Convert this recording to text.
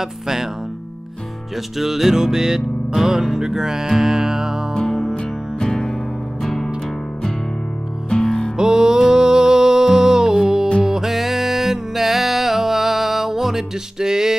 Found just a little bit underground. Oh, and now I wanted to stay.